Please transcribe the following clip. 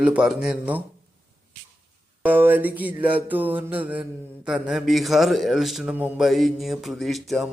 പറഞ്ഞിരുന്നു. ദീപാവലിക്ക് ഇല്ലാത്തതുകൊണ്ട് തന്നെ ബീഹാർ ഇലക്ഷന് മുമ്പായി ഇനി പ്രതീക്ഷിച്ചാൽ.